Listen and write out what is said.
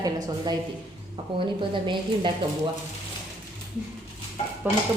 സ്വന്തമായിട്ട്. അപ്പോൾ ഓനിപ്പോൾ എന്താ മാഗി ഉണ്ടാക്കാൻ പോവാ. അപ്പം നമുക്ക്.